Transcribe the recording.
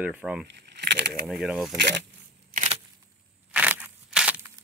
They're from later. Let me get them opened up.